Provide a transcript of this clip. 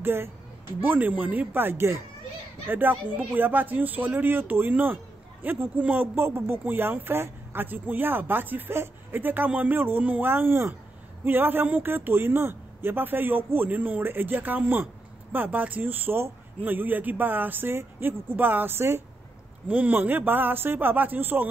Gẹ ìgbónèmọ̀ ní bàjẹ́. Ẹ dákun, gbogbo ya bá ti ń sọ lórí ètò iná, yín kúkú mọ gbọ́ gbogbo kun ya ń fẹ́ àti kun ya àbá ti fẹ́. Ẹ jẹ́ ká mọ méròónú á hàn. Kun ya bá fẹ́ mú kéètò iná, yẹ bá fẹ́ yọ kúrò nínú rẹ̀, ẹ jẹ́ ká mọ̀. Bàbá ti ń sọ, ìyẹn yóò yẹ kí bá a ṣe, yín kúkú bá a ṣe. Mo mọ̀ ní bá a ṣe, bàbá ti ń sọ.